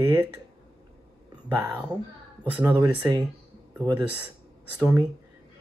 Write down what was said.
Bao. What's another way to say the weather's stormy?